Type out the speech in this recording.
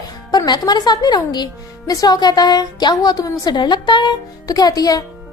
पर मैं तुम्हारे साथ नहीं रहूंगी। मिस्टर राव कहता है, क्या हुआ, तुम्हें मुझसे डर लगता है? तो कहती है,